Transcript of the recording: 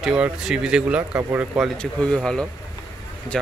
Work three piece এগুলো কাপড়ের quality খুবই ভালো।